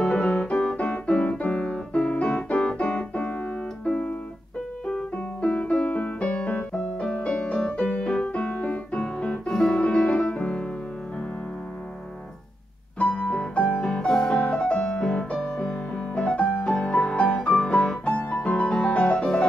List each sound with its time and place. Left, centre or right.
0.0 s music: centre
1.2 s keyboard: left
4.8 s music: centre
7.2 s piano: left
9.5 s music: centre
13.1 s piano: left
13.7 s music: centre
18.1 s music: left